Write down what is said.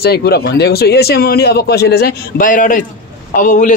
चाहिँ कुरा भनिदिएको छु। यसैमा पनि अब कसैले चाहिँ बाहिरबाटै अब उसले।